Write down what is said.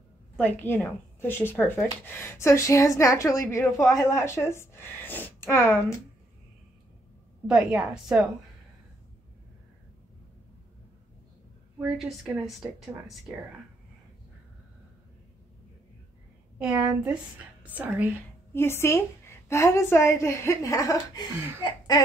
Like, you know, because she's perfect. So she has naturally beautiful eyelashes. But yeah, so we're just gonna stick to mascara. And this, Sorry. You see, that is why I did it now.